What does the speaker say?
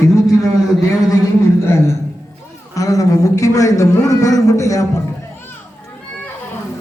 24 தேவதைகளும் இருக்கிறாங்க. ஆனால் நம்ம முக்கியமாக இந்த 3 பேரை மட்டும் ஏன் பண்ணுறோம்?